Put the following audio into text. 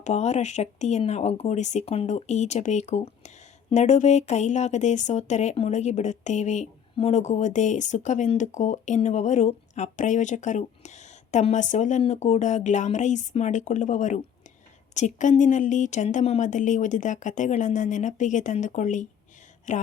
ಅಪಾರ ಶಕ್ತಿಯನ್ನು ಒಗ್ಗೂಡಿಸಿಕೊಂಡು ಈಜಬೇಕು. ನಡುವೆ ಕೈಲಾಗದೆ ಸೋತರೆ ಮುಳುಗಿಬಿಡುತ್ತೇವೆ. ಮುಳುಗುವುದೇ ಸುಖವೆಂದುಕೋ ಎನ್ನುವವರು ಅಪ್ರಯೋಜಕರು. ತಮ್ಮ ಸೋಲನ್ನು ಕೂಡ ಗ್ಲಾಮರೈಸ್ ಮಾಡಿಕೊಳ್ಳುವವರು. ಚಿಕ್ಕಂದಿನಲ್ಲಿ ಚಂದಮಾಮದಲ್ಲಿ ಓದಿದ ಕತೆಗಳನ್ನು ನೆನಪಿಗೆ ತಂದುಕೊಳ್ಳಿ.